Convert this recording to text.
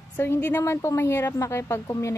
So, hindi naman po mahirap makipag-communicate.